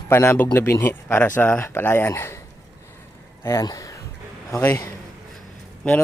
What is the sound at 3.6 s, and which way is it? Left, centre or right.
Speech, left.